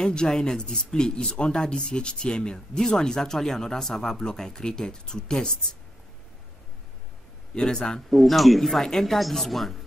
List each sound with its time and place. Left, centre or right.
0.0 s speech: centre
7.5 s speech: centre
8.1 s speech: centre